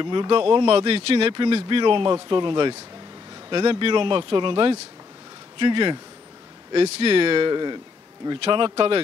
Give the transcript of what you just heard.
Burada olmadığı için hepimiz bir olmak zorundayız. Neden bir olmak zorundayız? Çünkü eski Çanakkale.